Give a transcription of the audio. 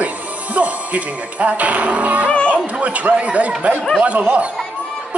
Not hitting a cat. Onto a tray they've made quite a lot.